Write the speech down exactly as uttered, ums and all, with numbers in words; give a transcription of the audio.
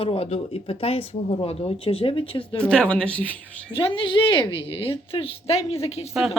Роду і питає свого роду, чи живі, чи здорові. То де вони живі вже? Вже не живі. То ж дай мені закінчити.